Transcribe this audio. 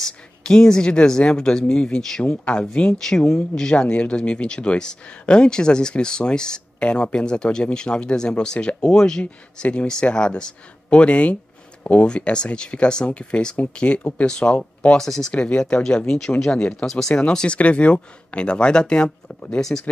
15 de dezembro de 2021 a 21 de janeiro de 2022. Antes, as inscrições eram apenas até o dia 29 de dezembro, ou seja, hoje seriam encerradas. Porém, houve essa retificação que fez com que o pessoal possa se inscrever até o dia 21 de janeiro. Então, se você ainda não se inscreveu, ainda vai dar tempo, vai poder se inscrever.